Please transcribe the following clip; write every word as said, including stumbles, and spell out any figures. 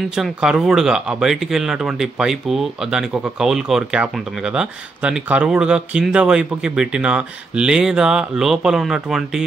కొంచెం కర్వుడ్గా ఆ బయటికి వెళ్ళినటువంటి పైపు, దానికి ఒక కౌల్ కవర్ క్యాప్ ఉంటుంది కదా, దాన్ని కర్వుడ్గా కింద వైపుకి పెట్టినా లేదా లోపల ఉన్నటువంటి.